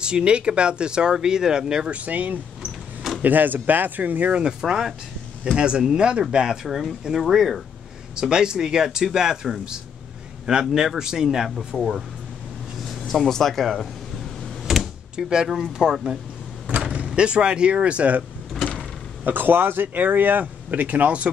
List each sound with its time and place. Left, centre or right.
0.0 s speech: right
1.9 s speech: right
2.6 s a sound: centre
3.2 s speech: right
4.4 s speech: centre
8.2 s speech: centre
11.4 s speech: centre
15.1 s speech: right
19.2 s speech: right